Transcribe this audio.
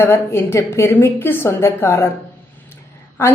என்ற பெருமைக்கு சொந்தக்காரர்.